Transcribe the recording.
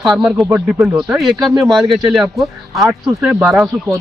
Farmer के ऊपर depend होता है। एकड़ में मान के चलिए आपको 800 से 1200